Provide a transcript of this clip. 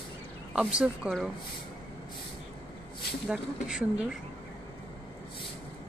Observe করো, দেখো কি সুন্দর।